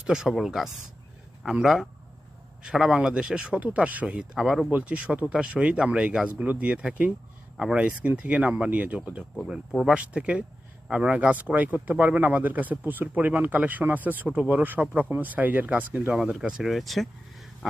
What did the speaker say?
সবল গাছ। আমরা সারা বাংলাদেশে সততার সহিত, আবারও বলছি সততার সহিত আমরা এই গাছগুলো দিয়ে থাকি। আমরা স্ক্রিন থেকে নাম্বার নিয়ে যোগাযোগ করবেন। প্রবাস থেকে আপনারা গাছ ক্রয় করতে পারবেন। আমাদের কাছে প্রচুর পরিমাণ কালেকশন আছে, ছোট বড় সব রকমের সাইজের গাছ কিন্তু আমাদের কাছে রয়েছে।